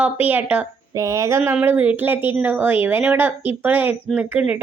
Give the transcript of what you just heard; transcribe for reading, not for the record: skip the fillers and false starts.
Stop ചെയ്യാട്ടോ. വേഗം നമ്മൾ വീട്ടിലെത്തിയിട്ടുണ്ട്. ഓ, ഇവനിവിടെ ഇപ്പോൾ നിൽക്കുന്നുണ്ട്.